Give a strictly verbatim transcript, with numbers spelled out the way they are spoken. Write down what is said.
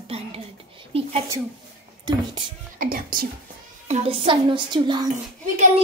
Abandoned. We had to do it, adapt you. And the sun was too long. We can.